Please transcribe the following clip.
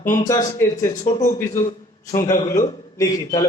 50 এর চেয়ে ছোট বিজোড় সংখ্যাগুলো লিখি। তাহলে।